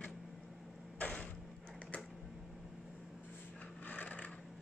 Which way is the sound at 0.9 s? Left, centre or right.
Left.